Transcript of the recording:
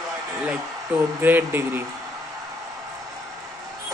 like to a great degree.